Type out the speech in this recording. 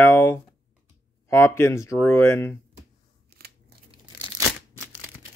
Hopkins, Drouin.